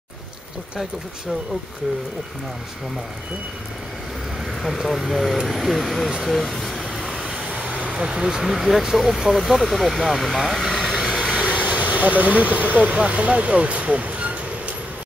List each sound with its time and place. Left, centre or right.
4.5 s speech: centre
6.9 s vehicle: centre
7.4 s speech: right; by 11.0 s centre
11.1 s vehicle: centre
11.4 s speech: right